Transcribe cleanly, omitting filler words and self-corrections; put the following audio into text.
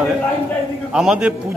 আমাদের।